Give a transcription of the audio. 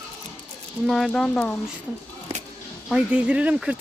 Bunlardan da almıştım. Ay deliririm.